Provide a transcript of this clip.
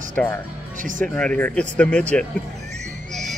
Star. She's sitting right here. It's the midget.